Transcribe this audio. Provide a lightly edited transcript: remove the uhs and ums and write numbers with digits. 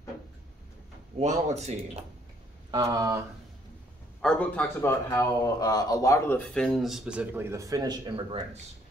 Well, let's see. Our book talks about how a lot of the Finns, specifically the Finnish immigrants,